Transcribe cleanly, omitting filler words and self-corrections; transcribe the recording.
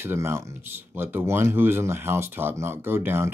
To the mountains. Let the one who is on the housetop not go down.